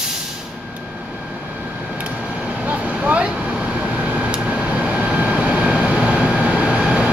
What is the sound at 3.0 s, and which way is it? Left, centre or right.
Vehicle, right.